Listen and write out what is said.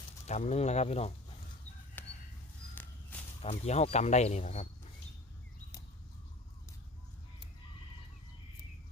กำหนึ่งแล้วครับพี่น้อง กำที่เฮากำได้นี่นะครับ